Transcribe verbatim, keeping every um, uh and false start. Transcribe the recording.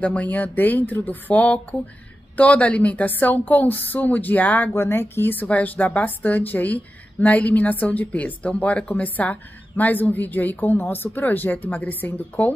Da manhã dentro do foco, toda a alimentação, consumo de água, né? Que isso vai ajudar bastante aí na eliminação de peso. Então, bora começar mais um vídeo aí com o nosso projeto Emagrecendo com